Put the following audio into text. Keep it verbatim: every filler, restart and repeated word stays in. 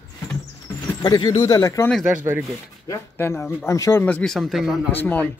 But if you do the electronics, that's very good. Yeah. Then I'm, I'm sure it must be something small.